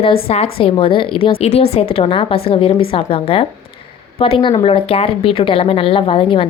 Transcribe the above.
ஏதாவது ஸ்நாக்ஸ் செய்யும்போது இதையும் சேர்த்துட்டோன்னா பசங்க விரும்பி சாப்பிடுவாங்க. பார்த்திங்கன்னா நம்மளோட கேரட் பீட்ரூட் எல்லாமே நல்லா வதங்கி.